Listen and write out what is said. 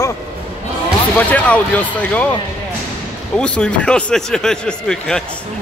Usuwacie audio z tego? Usuń, proszę cię, będzie słychać.